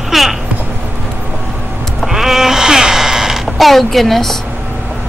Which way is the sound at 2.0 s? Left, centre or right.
Centre.